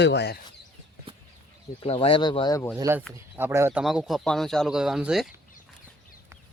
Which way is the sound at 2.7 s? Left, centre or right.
Centre.